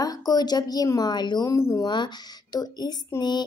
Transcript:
को जब ये मालूम हुआ तो इसने।